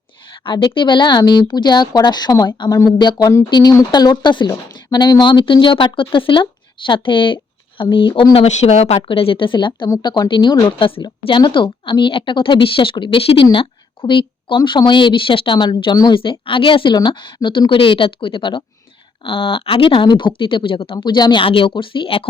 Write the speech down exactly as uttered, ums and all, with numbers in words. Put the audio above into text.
আর দেখতে পেলা আমি পূজা করার সময় আমার মুখ দিয়ে কন্টিনিউ মুখটা লড়তাছিল, মানে আমি মহামৃত্যুঞ্জয় পাঠ করতেছিলাম, সাথে আমি ওম নমঃ শিবায় পাঠ করে যেতেছিলাম, তো মুখটা কন্টিনিউ লড়তাছিল। জানো তো, আমি একটা কথায় বিশ্বাস করি, বেশি দিন না, খুবই কম সময়ে এই বিশ্বাসটা আমার জন্ম হয়েছে, আগে আসিল না, নতুন করে এটা কইতে পারো। আগে না আমি ভক্তিতে পূজা করতাম, পূজা আমি আগেও করছি, এখন।